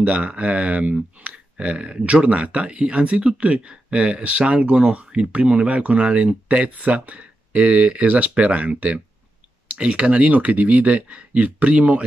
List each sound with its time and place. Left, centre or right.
0.0 s speech: right
6.7 s speech: right